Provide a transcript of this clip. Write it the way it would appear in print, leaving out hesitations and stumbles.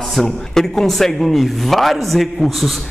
Ele consegue unir vários recursos.